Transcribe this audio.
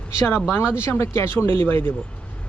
সারা বাংলাদেশে আমরা cash on delivery দেবো।